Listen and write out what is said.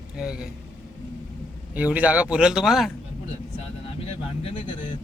हे काय? एवढी जागा पुरेल तुम्हाला? भरपूर झाली 6 जण. आम्ही काही भानगड नाही करत.